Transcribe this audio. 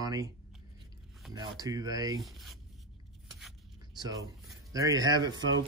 And Altuve. So there you have it, folks.